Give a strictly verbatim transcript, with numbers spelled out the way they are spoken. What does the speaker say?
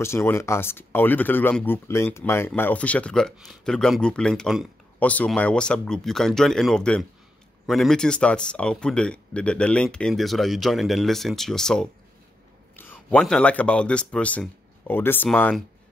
Question you want to ask. I will leave a Telegram group link, my, my official Telegram group link on also my WhatsApp group. You can join any of them. When the meeting starts, I'll put the, the, the link in there so that you join and then listen to yourself. One thing I like about this person or this man.